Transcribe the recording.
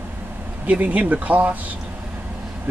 Giving him the cost, the